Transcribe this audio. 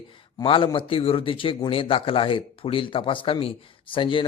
मालमत्तेविरुद्धचे गुन्हे दाखल आहेत. पुढील तपासकामी संजय.